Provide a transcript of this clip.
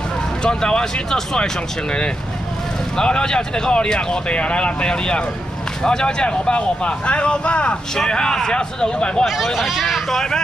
全台湾是做帅上穿的呢。来，我了解，这个予你啊，5块啊，来6块予你啊。来，我这500 500。来500。雪还谁要吃的500块？来，这大。